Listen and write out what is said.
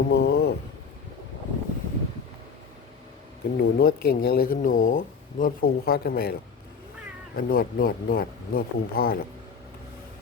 โม คุณหนูนวดเก่งจังเลยคุณหนู นวดพุงพ่อทำไมหรอ นวดนวดนวดนวดพุงพ่อหรอ